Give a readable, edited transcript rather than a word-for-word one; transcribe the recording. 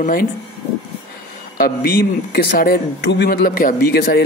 9। अब बी के सारे 2b मतलब क्या, बी के सारे।